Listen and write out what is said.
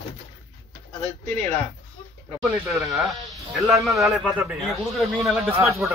அதை தீனிடா. பண்ணிட்டு இருக்கிறேங்க. எல்லாருமே அந்த வேலையை பார்த்து அப்படிங்க. நீங்க கொடுக்குற மீனெல்லாம் டிஸ்பேச்.